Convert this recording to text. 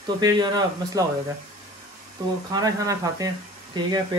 तो फिर जो है ना मसला हो जाता है। तो खाना खाना खाते हैं, ठीक है।